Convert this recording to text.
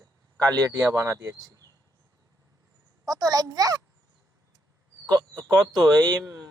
কালিয়া টিয়া বানা দিয়েছি। কত লাগছে? কত এই?